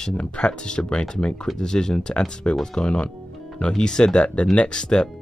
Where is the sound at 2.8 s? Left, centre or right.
Left.